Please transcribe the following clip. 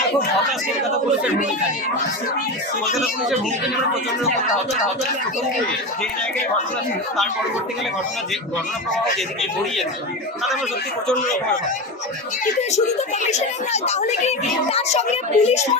খুব হতাশ কলকাতা পুলিশের ভূমিকা নিয়ে। কলকাতা পুলিশের ভূমিকা নিয়ে আমরা প্রচণ্ড রকম হতাশ। হতাশ। প্রথম দিকে যে জায়গায় ঘটনা ছিল, তার পরবর্তীকালে ঘটনা প্রবাহ যেদিকে গড়িয়েছে, তাতে আমরা সত্যি প্রচণ্ড রকমের হতাশ। কিন্তু শুধু তো কমিশনার নয়, তাহলে কি তার সঙ্গে পুলিশ?